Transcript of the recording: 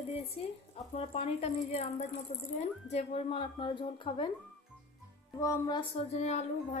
দিয়েছি। আপনারা পানিটা নিজের আন্দাজ মতো দিবেন, যে পরিমাণ আপনারা ঝোল খাবেন। আমরা সজনে আলু।